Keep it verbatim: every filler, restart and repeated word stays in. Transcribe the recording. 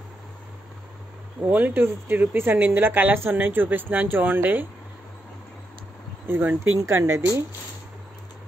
Only two fifty rupees అండి. ఇందులో colours ఉన్నాయి, చూపిస్తున్నాను చూడండి. ఇదిగోండి పింక్ అండి అది.